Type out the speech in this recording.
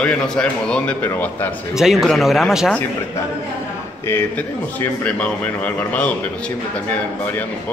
Todavía no sabemos dónde, pero va a estar seguro. ¿Ya hay un cronograma ya? Siempre está. Tenemos siempre más o menos algo armado, pero siempre también va variando un poco.